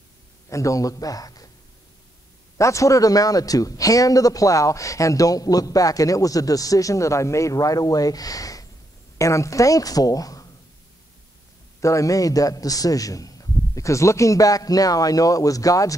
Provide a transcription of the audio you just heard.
and don't look back. That's what it amounted to. Hand to the plow and don't look back. And it was a decision that I made right away. And I'm thankful that I made that decision. Because looking back now, I know it was God's